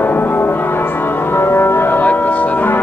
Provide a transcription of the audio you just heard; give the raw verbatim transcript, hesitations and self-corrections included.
Yeah, I like the setup.